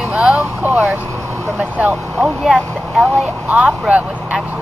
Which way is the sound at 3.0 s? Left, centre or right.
Right.